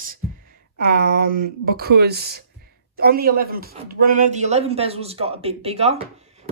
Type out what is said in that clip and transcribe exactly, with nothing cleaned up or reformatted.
Um, because on the eleven, remember the eleven bezels got a bit bigger.